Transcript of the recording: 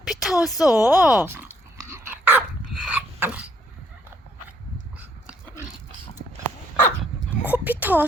커피 타왔어. 커피.